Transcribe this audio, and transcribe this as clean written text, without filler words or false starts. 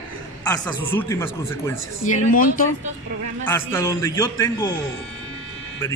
Hasta sus últimas consecuencias. ¿Y el monto? Hasta donde yo tengo.